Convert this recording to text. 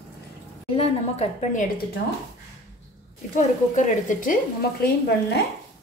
எல்லாம் நம்ம கட் பண்ணி எடுத்துட்டோம். இப்போ ஒரு குக்கர் எடுத்துட்டு நம்ம க்ளீன் பண்ண